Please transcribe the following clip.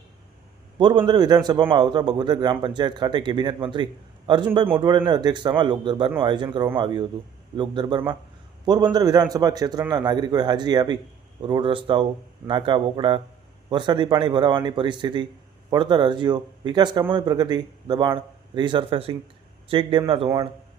પોરબંદર વિધાનસભામાં આવતા બગવદર ગ્રામ પંચાયત ખાતે કેબિનેટ મંત્રી અર્જુનભાઈ મોઢવાડિયાની અધ્યક્ષતામાં લોકદરબારનું આયોજન કરવામાં આવ્યું હતું. લોકદરબારમાં પોરબંદર વિધાનસભા ક્ષેત્રના નાગરિકોએ હાજરી આપી રોડ રસ્તાઓ, નાકા વોકળા, વરસાદી પાણી ભરાવાની પરિસ્થિતિ, પડતર અરજીઓ, વિકાસ કામોની પ્રગતિ, દબાણ, રીસર્ફેસિંગ, ચેક ડેમના ધોવાણ.